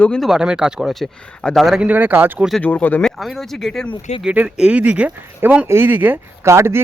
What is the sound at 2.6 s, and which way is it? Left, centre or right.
Speech, left.